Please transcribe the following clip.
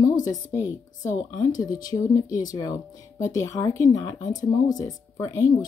Moses spake so unto the children of Israel, but they hearkened not unto Moses, for anguish.